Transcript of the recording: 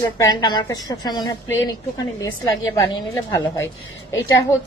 Pant আমার কাছে সবসময় মনে হয় প্লেন একটুখানি লেস লাগিয়ে বানিয়ে নিলে ভালো হয়। এটা হচ্ছে।